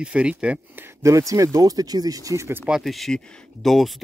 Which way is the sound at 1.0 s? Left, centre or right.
Right.